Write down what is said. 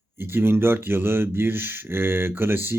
2004 yılı bir klasik.